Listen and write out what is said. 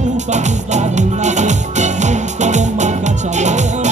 Kupa kızların nazı, gel koluma kaçalım.